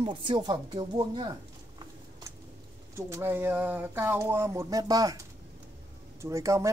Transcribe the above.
Một siêu phẩm kiều vuông nhá. Trụ này cao 1m3. Trụ này cao.